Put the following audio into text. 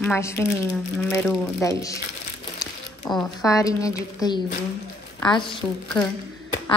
Mais fininho, número 10. Ó, farinha de trigo, açúcar.